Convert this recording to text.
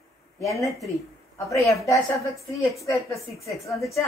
என்ன 3. அப்புறம் f dash of x 3x square plus 6x வந்துச்சா?